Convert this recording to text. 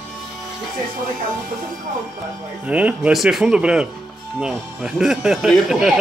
Vocês foram aquela, vou fazer um caldo pra nós. Hã? Vai ser fundo branco. Não. Preto.